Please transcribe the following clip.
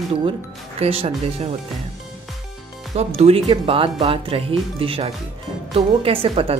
दूर के संदेशे होते हैं। तो अब दूरी के बाद बात रही दिशा की, तो वो कैसे पता।